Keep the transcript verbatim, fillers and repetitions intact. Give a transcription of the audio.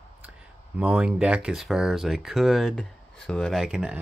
Mowing deck as far as I could so that I can